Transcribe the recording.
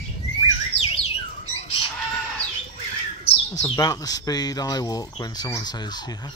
That's about the speed I walk when someone says you have